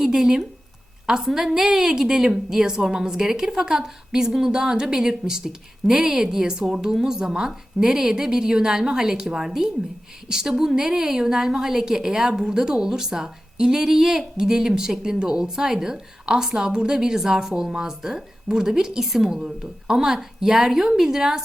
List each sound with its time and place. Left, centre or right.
0.0 s a woman's voice: centre